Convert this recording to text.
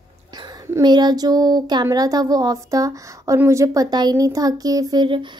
मेरा जो कैमरा था वो ऑफ था और मुझे पता ही नहीं था कि फिर।